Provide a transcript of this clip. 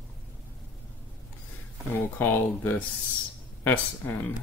And we'll call this Sn.